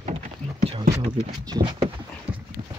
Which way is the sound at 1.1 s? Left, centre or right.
Centre.